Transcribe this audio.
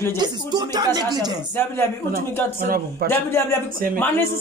This is total negligence. Dabi, dabi, wontumi ka sɛ dabi, dabi, dabi. Mane.